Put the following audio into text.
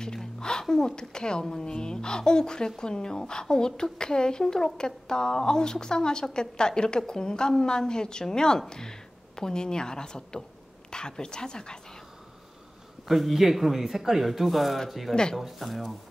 필요해요. 어머, 어떡해 어머니. 그랬군요. 어떡해, 힘들었겠다. 아우, 속상하셨겠다. 이렇게 공감만 해주면 본인이 알아서 또 답을 찾아가세요. 이게 그러면 이 색깔이 12가지가 있다고 하셨잖아요.